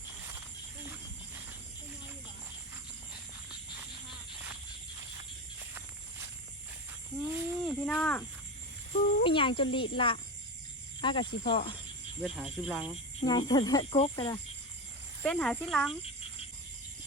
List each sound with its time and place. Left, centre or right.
7.3 s cricket: centre
9.2 s speech: centre
12.2 s speech: centre
13.1 s speech: centre
15.2 s speech: centre